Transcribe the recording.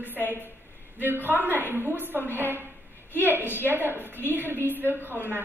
Gesagt: Willkommen im Haus vom Herrn. Hier ist jeder auf gleicher Weise willkommen.